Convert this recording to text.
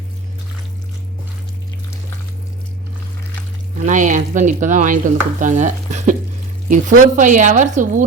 ஆனால் என் ஹஸ்பண்ட் இப்போ தான் வாங்கிட்டு வந்து கொடுத்தாங்க. இது 4-5 ஹவர்ஸ்.